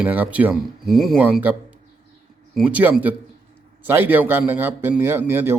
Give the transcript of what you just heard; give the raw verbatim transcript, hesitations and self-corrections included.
นะครับ เชื่อมหูห่วงกับ หูเชื่อมจะ ไซส์เดียวกันนะครับ เป็นเนื้อเนื้อเดียว